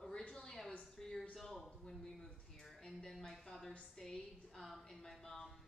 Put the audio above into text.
Originally, I was 3 years old when we moved here, and then my father stayed, and my mom